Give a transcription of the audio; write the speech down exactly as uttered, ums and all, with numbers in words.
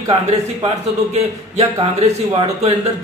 कांग्रेसी पार्षदों के या कांग्रेसी वार्ड के अंदर।